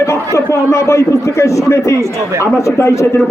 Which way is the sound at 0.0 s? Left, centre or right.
Left.